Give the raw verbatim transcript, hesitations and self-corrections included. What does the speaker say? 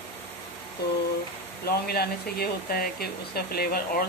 तो लौंग मिलाने से ये होता है कि उसका फ्लेवर और।